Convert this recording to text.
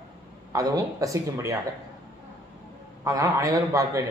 அதுவும் ரசிக்கும்படியாக. அதனால் அனைவரும் பார்க்க வேண்டிய.